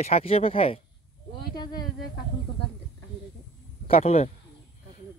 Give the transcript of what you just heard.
শাক হিসেবে খায়? ওইটা যে কাঁঠাল তরকারি। কাঁঠালের।